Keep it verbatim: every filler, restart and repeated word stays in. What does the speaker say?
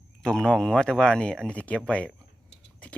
ต้มน่องงัวแต่ว่าอันนี้อันนี้ที่เก็บไว้